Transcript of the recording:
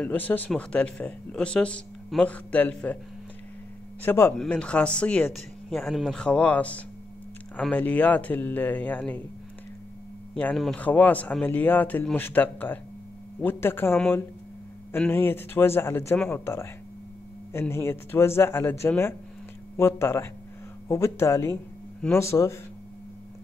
الأسس مختلفة، الأسس مختلفة. شباب، من خاصية، يعني من خواص عمليات يعني من خواص عمليات المشتقة والتكامل ان هي تتوزع على الجمع والطرح، ان هي تتوزع على الجمع والطرح، وبالتالي نصف.